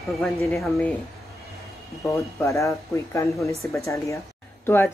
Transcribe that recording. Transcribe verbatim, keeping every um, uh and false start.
भगवान जी ने हमें बहुत बड़ा कोई कांड होने से बचा लिया। तो आज।